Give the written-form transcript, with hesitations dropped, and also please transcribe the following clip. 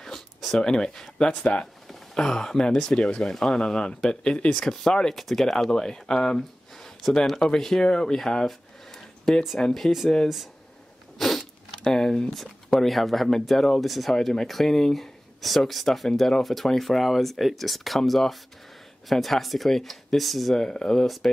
So anyway, that's that. Oh man, this video is going on and on and on, but it is cathartic to get it out of the way. So then over here we have bits and pieces, and what do we have? I have my Dettol. This is how I do my cleaning. Soak stuff in Dettol for 24 hours. It just comes off fantastically. This is a little space.